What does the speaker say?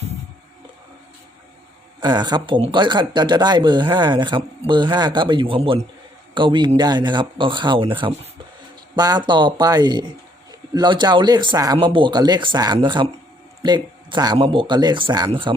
ครับผมก็จะได้เบอร์5นะครับ เบอร์5ก็ไปอยู่ข้างบน ก็วิ่งได้นะครับ ก็เข้านะครับ ตาต่อไป เราจะเอาเลข3มาบวกกับเลข3นะครับ เลข3มาบวกกับเลข3นะครับ